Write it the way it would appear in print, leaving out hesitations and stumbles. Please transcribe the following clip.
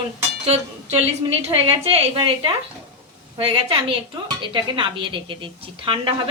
40 minute হয়ে গেছে। এবার এটা হয়ে গেছে, আমি একটু এটাকে নামিয়ে রেখে দিচ্ছি, ঠান্ডা হবে।